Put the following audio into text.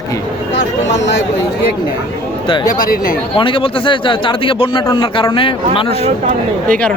কি? কাস্টমার নাই, ইয়ে নেই, তাই? ব্যাপারী নেই। অনেকে বলতেছে চারদিকে বন্যা টন্যার কারণে মানুষ এই কারণে।